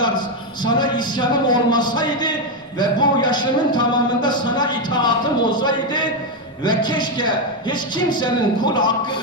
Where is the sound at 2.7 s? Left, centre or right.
Centre.